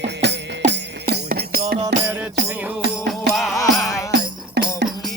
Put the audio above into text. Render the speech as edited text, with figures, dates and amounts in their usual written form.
ওই চরণের ছোঁয়ায়।